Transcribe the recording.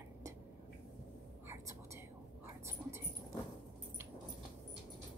Hearts will do. Hearts will do.